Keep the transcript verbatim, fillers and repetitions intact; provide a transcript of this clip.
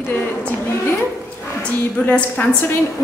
Die Lili, die Burlesque-Tänzerin.